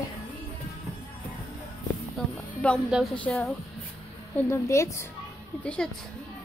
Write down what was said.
Dan bandoos en zo. En dan dit. Dit is het.